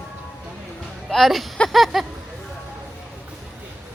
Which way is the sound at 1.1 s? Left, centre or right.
Centre.